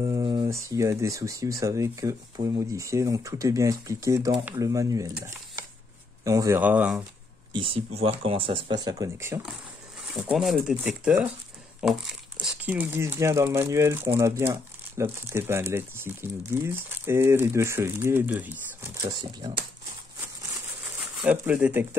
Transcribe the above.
S'il y a des soucis, vous savez que vous pouvez modifier. Donc tout est bien expliqué dans le manuel. Et on verra, hein, ici, voir comment ça se passe la connexion. Donc on a le détecteur. Donc ce qui nous disent bien dans le manuel, qu'on a bien la petite épinglette ici qui nous disent, et les deux chevilles et les deux vis. Donc ça c'est bien. Hop, le détecteur.